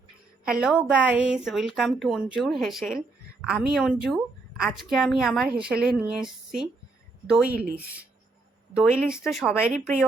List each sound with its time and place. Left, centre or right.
0.4 s a woman's voice: centre
7.4 s speech: right
8.7 s a woman's voice: centre